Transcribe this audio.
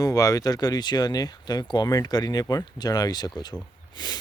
વાવેતર કર્યું છે અને તમે કોમેન્ટ કરીને પણ જણાવી શકો છો.